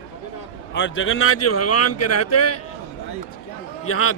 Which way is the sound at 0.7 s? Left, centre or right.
Left.